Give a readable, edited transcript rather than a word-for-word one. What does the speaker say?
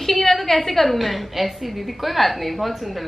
ही नहीं रहा तो कैसे करूँ मैं? ऐसी दीदी कोई बात नहीं, बहुत सुंदर।